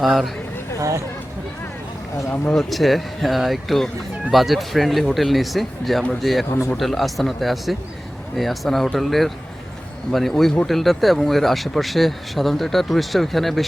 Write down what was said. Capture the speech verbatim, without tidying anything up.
আর আর আমরা হচ্ছে আহ, একটু budget friendly hotel নিয়েছি, যে আমরা যে এখন হোটেল আস্তানাতে আছি, এই আস্তানা হোটেলের মানে ওই হোটেলটাতে এবং এর আশেপাশে সাধারণত এটা টুরিস্টরা ওইখানে বেশি।